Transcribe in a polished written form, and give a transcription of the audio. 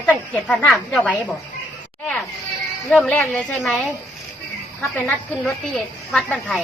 ตั้ง7,500จะไหวบอก แรก เริ่มแรกเลยใช่ไหม เขาไปนัดขึ้นรถที่วัดบ้านไผ่